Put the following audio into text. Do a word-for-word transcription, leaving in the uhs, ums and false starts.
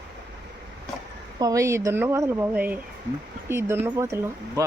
బాబాయ్, ఈ దున్నపోతలు బాబాయ్, ఈ దున్నపోతలు.